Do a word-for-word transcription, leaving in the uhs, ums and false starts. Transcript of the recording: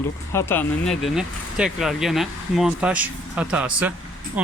Hatanın nedeni tekrar gene montaj hatası.